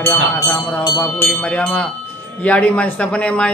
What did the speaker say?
मर्यामा, रामराव बापूरी मर्यामा, याडी मन सपने माई।